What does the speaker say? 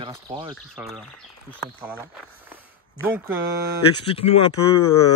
RS3 et tout ça, tout son tralala. Donc, Explique-nous un peu.